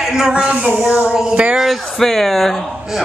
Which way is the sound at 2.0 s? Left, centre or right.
Centre.